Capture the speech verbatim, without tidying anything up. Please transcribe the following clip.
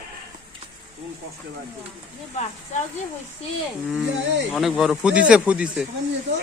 বাচ্চাও যে হয়েছে। হুম, অনেক বড়। ফু দিছে, ফু দিছে।